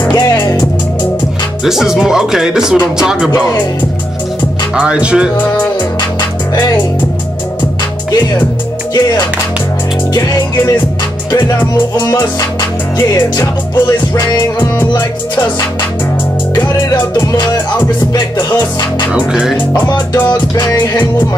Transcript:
Yeah. This is more, okay, this is what I'm talking about. Yeah. All right, Trip. Hey. Yeah, yeah. Gang in this, better not move a muscle. Yeah, chopper bullets rain, like the tussle. Got it out the mud, I respect the hustle. Okay. All my dogs bang, hang with my